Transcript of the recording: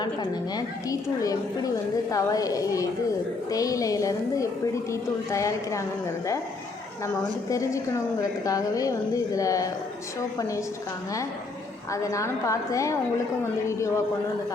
பண்ணுங்க. டீத்தூள் எப்படி வந்து இது தேயிலையிலேருந்து எப்படி டீத்தூள் தயாரிக்கிறாங்கங்கிறத நம்ம வந்து தெரிஞ்சுக்கணுங்கிறதுக்காகவே வந்து இதில் ஷோ பண்ணி வச்சுருக்காங்க. அதை நானும் பார்த்தேன், உங்களுக்கும் வந்து வீடியோவாக கொண்டு வந்து.